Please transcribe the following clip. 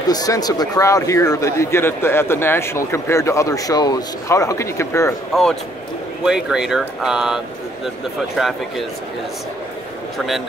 The sense of the crowd here that you get at the National compared to other shows, how can you compare it? Oh, it's way greater. The foot traffic is tremendous.